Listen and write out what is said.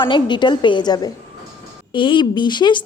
অনেক ডিটেল পেয়ে যাবে। এই বিশেষ।